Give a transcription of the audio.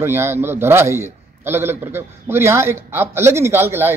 यहाँ मतलब धरा है ये अलग अलग प्रकार, मगर यहाँ एक आप अलग ही निकाल के लाए।